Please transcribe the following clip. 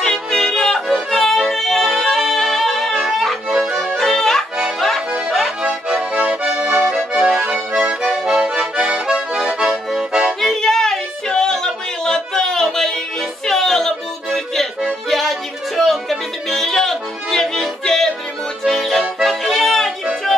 Четырехугольная. Я весела была дома и весела буду здесь. Я девчонка без миллион, мне везде дремучий лес. Ах, я девчонка.